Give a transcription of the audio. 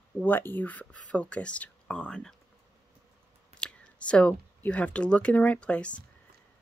what you've focused on. So you have to look in the right place.